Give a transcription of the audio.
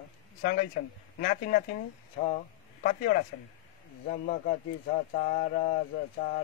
सँगै छन्। नाति नातिनी छ। कतिवटा छन्? जम्मा कति छ? 4 4।